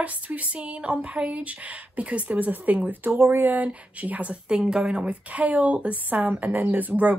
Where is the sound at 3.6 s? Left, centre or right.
Right.